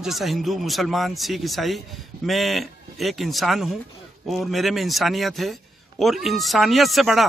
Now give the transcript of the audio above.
जैसा हिंदू, मुसलमान, सिख, ईसाई, मैं एक इंसान हूँ और मेरे में इंसानियत है और इंसानियत से बड़ा।